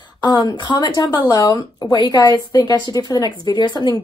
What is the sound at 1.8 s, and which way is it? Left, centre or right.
Speech, left.